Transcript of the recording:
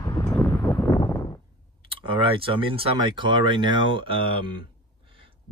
All right, so I'm inside my car right now.